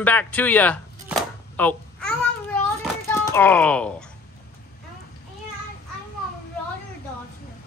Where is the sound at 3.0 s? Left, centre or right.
Centre.